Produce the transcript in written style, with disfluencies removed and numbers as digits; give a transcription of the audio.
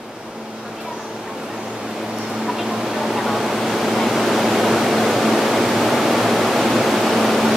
扉が閉まります。駆け込み乗車はおやめください。